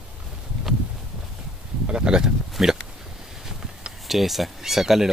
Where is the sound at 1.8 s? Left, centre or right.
Right.